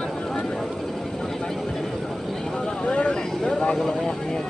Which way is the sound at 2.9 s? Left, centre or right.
Left.